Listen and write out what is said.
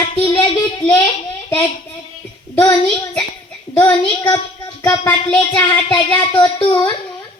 पातेले घेतले, त्या दोन्ही कपातले चहा त्याच्यात ओतून.